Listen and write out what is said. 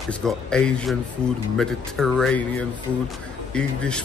It's got Asian food, Mediterranean food, English.